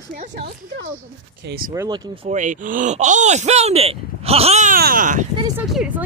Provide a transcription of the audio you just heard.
Snail shells, look at all of them. Okay, so we're looking for a... Oh, I found it! Ha-ha! That is so cute. It's